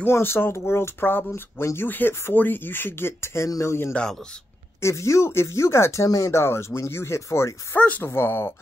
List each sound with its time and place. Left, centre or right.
0.0 s speech: left
1.9 s speech: left
3.4 s speech: left
3.9 s speech: centre
4.8 s speech: left
6.0 s speech: left
6.4 s speech: left
8.0 s speech: left